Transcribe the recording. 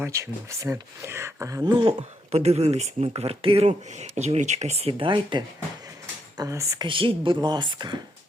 Бачимо все. Ну, подивились ми квартиру. Юлічка, сідайте. Скажіть, будь ласка.